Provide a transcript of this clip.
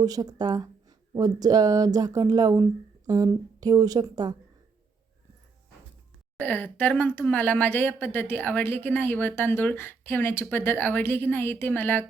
शकता व झाकण लावून ठेवू शकता. तर मग तुम्हाला माझ्या या पद्धती आवडली की नाही व तांदूळ ठेवण्याची पद्धत आवडली की नाही ते मला.